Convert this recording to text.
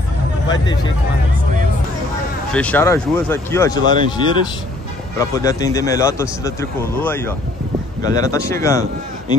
Não vai ter jeito mais. Fecharam as ruas aqui, ó, de Laranjeiras, pra poder atender melhor a torcida tricolor aí, ó. A galera tá chegando.